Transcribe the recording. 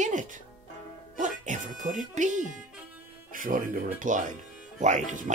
In it. Whatever could it be? Schrodinger replied, "Why, it is my